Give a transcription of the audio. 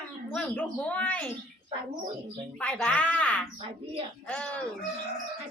Muay, druh muay. Pai mui. Pai ba. Pai bia.